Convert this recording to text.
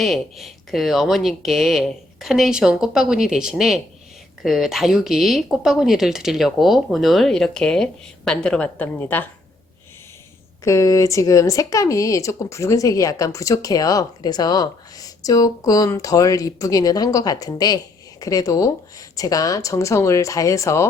그 어머님께 카네이션 꽃바구니 대신에 그 다육이 꽃바구니를 드리려고 오늘 이렇게 만들어 봤답니다. 그 지금 색감이 조금 붉은색이 약간 부족해요. 그래서 조금 덜 이쁘기는 한 것 같은데 그래도 제가 정성을 다해서.